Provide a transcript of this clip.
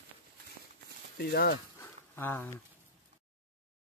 தெரியுதா? ஆ.